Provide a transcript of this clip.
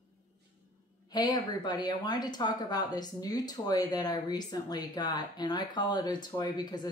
Hey everybody, I wanted to talk about this new toy that I recently got, and I call it a toy because